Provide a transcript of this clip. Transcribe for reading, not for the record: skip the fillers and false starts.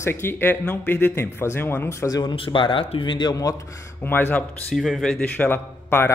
Aqui é não perder tempo, fazer um anúncio barato e vender a moto o mais rápido possível, ao invés de deixar ela parada.